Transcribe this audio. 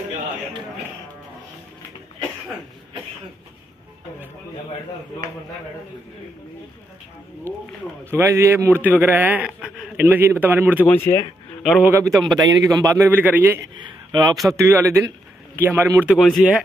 तो गाइस ये मूर्ति वगैरह है, इनमें से नहीं पता हमारी मूर्ति कौन सी है, और होगा भी तो हम बताएंगे नहीं, क्योंकि हम बाद में रिवील करेंगे आप सप्तमी वाले दिन कि हमारी मूर्ति कौन सी है।